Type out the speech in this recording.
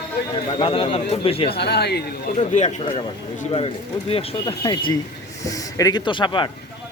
বাদামের দাম খুব বেশি আছে। ওটা 200-100 টাকা বাড়ছে, বেশি বাড়েনি। ওই 200-100 টাকা। জি। এটা কি তোষা পাট?